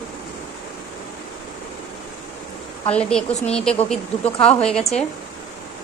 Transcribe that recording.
Already 21 মিনিটে গোপি দুটো খাওয়া হয়ে গেছে।